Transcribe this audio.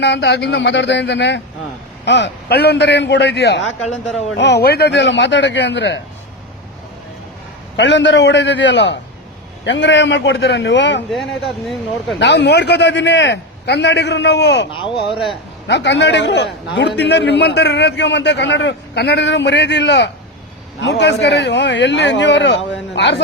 ಅಂತ ಆಗ್ಲಿಂದ ಮಾತಾಡ್ತಾ ಇದ್ದಾನೆ. ಕಳ್ಳೊಂದರ ಏನ್ ಕೊಡೋಯ್ತೀಯ? ಯಾಕೆ ಕಳ್ಳನ್ ತರ ಓಡ್ಲಿ? ಒಯ್ದದೆಯಲ್ಲ ಮಾತಾಡಕ್ಕೆ ಅಂದ್ರೆ ಕಳ್ಳೊಂದರ ಓಡೈತಿದೆಯಲ್ಲ, ಹೆಂಗ್ರೆ ಮಾಡ್ಕೊಡ್ತೀರಾ ನೀವು? ನಿಮ್ದೇನೈತೆ ಅದ್ ನೀವ್ ನೋಡ್ಕೊಳ್ಳಿ. ನಾವು ನೋಡ್ಕೋತಾ ಇದೀನಿ, ಕನ್ನಡಿಗರು ನಾವು. ನಾವು ಅವ್ರೆ. ನಾವು ಕನ್ನಡಿಗರು. ದುಡ್ಡು ತಿನ್ನೋರು ನಿಮ್ಮಂತರ ಇರೋದ್ಕೆ ಮತ್ತೆ ಕನ್ನಡಿಗರು ಮರ್ಯಾದೆ ಇಲ್ಲ. ಮೂರ್ಖಸ್ಕರ ಎಲ್ಲಿ ನೀವರು? ನಾವೇನು?